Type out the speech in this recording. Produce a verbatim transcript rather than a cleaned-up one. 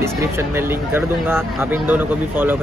Description में link कर दूंगा, आप इन दोनों को भी फॉलो।